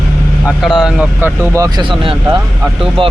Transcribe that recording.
అక్కడ ఇంకొక 2 బాక్సెస్ ఉన్నాయంట. ఆ 2.